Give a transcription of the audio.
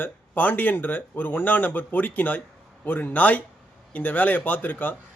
பாண்டியன்ற ஒரு 1ஆம் நம்பர் பொறுக்கி நாய், ஒரு நாய் இந்த வேலையை பார்த்துருக்கான்.